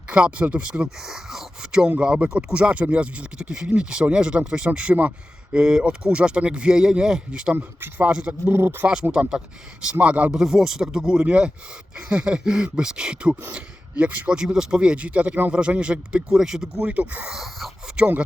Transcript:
Kapsel to wszystko to wciąga, albo jak odkurzaczem, nieraz widzicie, takie filmiki są, nie? Że tam ktoś tam trzyma odkurzacz, tam jak wieje, nie? Gdzieś tam przy twarzy, tak brrr, twarz mu tam tak smaga, albo te włosy tak do góry, nie? Bez kitu. I jak przychodzimy do spowiedzi, to ja takie mam wrażenie, że ten kurek się do góry to wciąga.